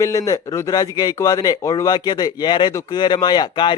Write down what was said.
നിന്ന് ഋതുരാജ് ഗെയ്ക്വാദിനെ ഒഴിവാക്കിയത് ഏറെ ദുഃഖകരമായ.